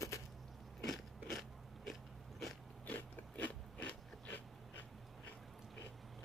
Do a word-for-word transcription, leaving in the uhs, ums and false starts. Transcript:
(no speech)